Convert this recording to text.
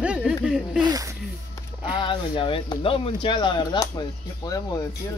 Ah, doña Betty. No, mucha, la verdad, pues, ¿qué podemos decir?